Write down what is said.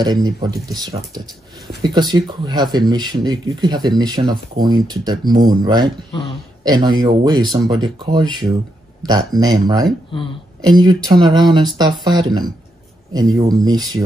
Anybody disrupt it. Because you could have a mission, you could have a mission of going to the moon, right? And on your way, somebody calls you that name, right? And you turn around and start fighting them, and you miss your